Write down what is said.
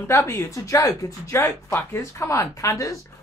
It's a joke. It's a joke, fuckers. Come on, cunters.